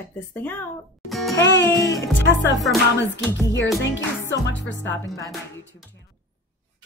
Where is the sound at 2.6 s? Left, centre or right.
Centre.